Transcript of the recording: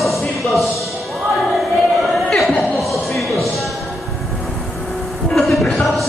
Vidas. É por nossas vidas. Quando a tempestade se